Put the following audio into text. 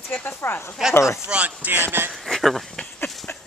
Get the front, okay? Get the front, damn it.